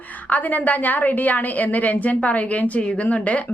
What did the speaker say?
അതിനെന്താ, ഞാൻ റെഡിയാണ് എന്ന് രഞ്ജൻ പറയുകയും ചെയ്യുന്നുണ്ട്.